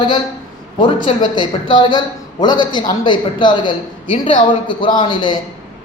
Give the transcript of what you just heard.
பொருட்செல்வத்தை பெற்றார்கள், உலகத்தின் அன்பை பெற்றார்கள். இன்று அவர்களுக்கு குர்ஆனிலே